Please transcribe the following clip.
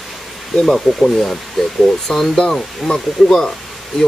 で、まあここにあって、こう3段、まあここが